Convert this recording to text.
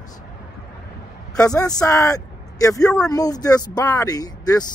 Because inside, if you remove this body, this